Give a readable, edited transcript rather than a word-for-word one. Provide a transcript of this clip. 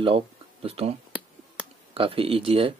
Lock दोस्तों काफ़ी easy है।